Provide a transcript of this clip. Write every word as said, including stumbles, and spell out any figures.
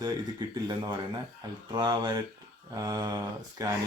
ഇത് കിട്ടില്ലെന്ന് പറയുന്ന ultra violet scanning.